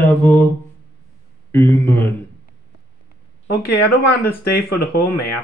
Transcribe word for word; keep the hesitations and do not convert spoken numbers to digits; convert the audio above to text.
Level Human. Okay, I don't want to stay for the whole map.